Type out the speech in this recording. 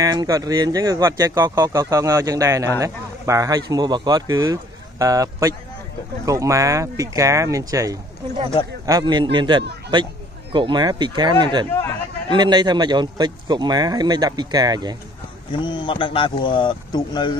នគាត់រៀនអញ្ចឹងគឺគាត់ចេះកខកខងអញ្ចឹងដែរណាបាទហើយឈ្មោះរបស់គាត់គឺពេជ្រកុមារពិការមានជ័យអើមានរិទ្ធពេជ្រកុមារពិការមានរិទ្ធមានន័យថាម៉េចអូនពេជ្រកុមារហើយមិនដាក់ពិការចេះ? ខ្ញុំមកដឹងដែរព្រោះទូកនៅ។